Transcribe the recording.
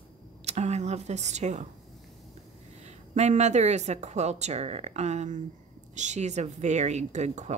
Oh, I love this too. My mother is a quilter. She's a very good quilter.